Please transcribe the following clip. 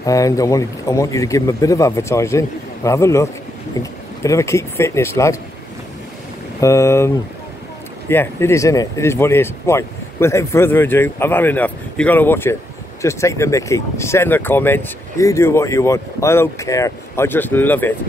And I want you to give them a bit of advertising and have a look. A bit of a Keep Fitness, lad. Yeah, it is, isn't it? It is what it is. Right, without further ado, I've had enough. You got to watch it. Just take the mickey. Send the comments. You do what you want. I don't care. I just love it.